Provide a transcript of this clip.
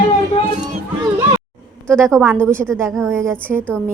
তো দেখো বান্ধবীর সাথে দেখা হয়ে গেছে। তো।